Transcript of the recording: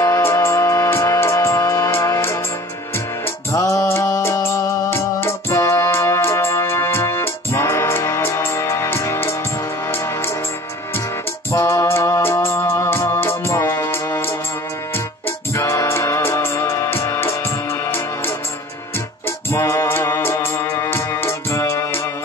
Dha, Pa, Ma, Pa, Ma, Ga, Ma, Ga.